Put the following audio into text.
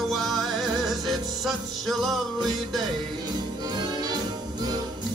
Otherwise, it's such a lovely day.